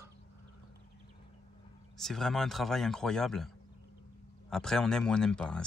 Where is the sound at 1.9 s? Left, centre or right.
Centre.